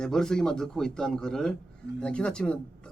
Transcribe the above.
내 머릿속에만 넣고 있던 거를 그냥 기타 치면.